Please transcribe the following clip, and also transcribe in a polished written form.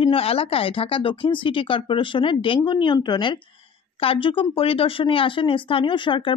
বিভিন্ন এলাকায় ঢাকা দক্ষিণ সিটি কর্পোরেশনের ডেঙ্গু নিয়ন্ত্রণের কার্যক্রম পরিদর্শনে আসেন স্থানীয় সরকার।